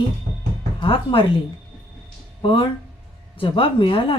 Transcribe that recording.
हाक मारली, पण जबाब मिळाला.